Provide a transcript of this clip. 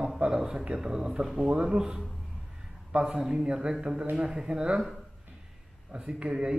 Estamos parados aquí atrás donde está el cubo de luz. Pasa en línea recta el drenaje general. Así que de ahí.